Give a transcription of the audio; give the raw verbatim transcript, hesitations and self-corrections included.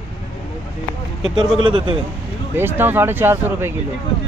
कितने रुपए किलो देते हुए? बेचता हूँ साढ़े चार सौ रुपये किलो।